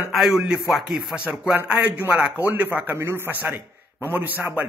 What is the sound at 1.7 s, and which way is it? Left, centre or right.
Speech, centre.